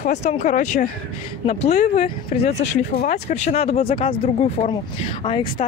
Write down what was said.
Хвостом, короче, наплывы, придется шлифовать. Короче, надо будет заказывать другую форму. А, и, кстати,